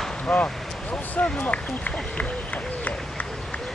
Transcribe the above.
Ah, stop serving them up full tosses, for fuck's sake.